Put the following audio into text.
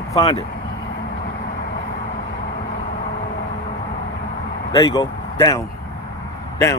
Find it. There you go. Down. Down.